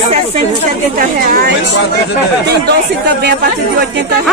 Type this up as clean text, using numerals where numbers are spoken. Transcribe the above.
60 e 70 reais. Tem doce também a partir de 80 reais.